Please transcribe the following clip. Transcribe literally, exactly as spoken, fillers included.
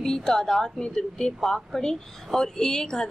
भी तादाद में दरूद पाक पढ़ें और एक।